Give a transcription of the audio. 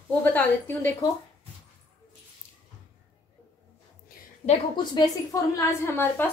वो बता देती हूँ। देखो कुछ बेसिक फॉर्मूलाज है हमारे पास।